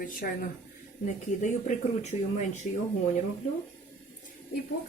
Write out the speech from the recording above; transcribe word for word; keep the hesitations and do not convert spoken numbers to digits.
Звичайно, не кидаю, прикручую, менший огонь роблю. І поки